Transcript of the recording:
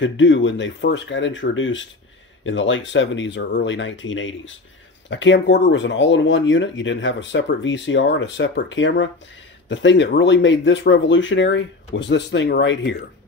Could do when they first got introduced in the late 70s or early 1980s. A camcorder was an all-in-one unit. You didn't have a separate VCR and a separate camera. The thing that really made this revolutionary was this thing right here.